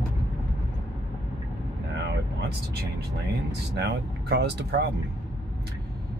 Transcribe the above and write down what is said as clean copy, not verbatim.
Now it wants to change lanes. Now it caused a problem.